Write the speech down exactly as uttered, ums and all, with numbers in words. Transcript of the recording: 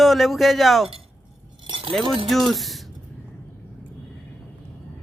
লেবু খেয়ে যাও, লেবুর জুস।